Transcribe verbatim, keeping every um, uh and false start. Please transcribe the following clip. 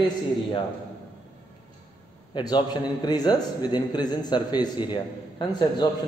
Area. Adsorption increases with increase in surface area. Hence, adsorption.